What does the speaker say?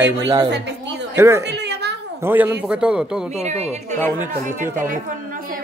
Ay, milagro. El vestido. Enfóquelo de abajo. No, ya lo enfoqué todo, todo, todo, todo. Está bonito, el vestido está bonito.